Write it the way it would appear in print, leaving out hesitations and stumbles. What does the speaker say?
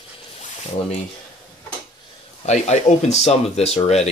Now let me... I opened some of this already.